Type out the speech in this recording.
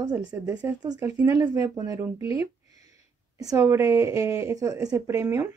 El set de cestos, que al final les voy a poner un clip sobre ese premio.